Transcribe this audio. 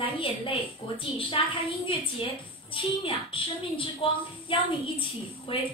蓝眼泪国际沙滩音乐节，7秒生命之光，邀你一起回。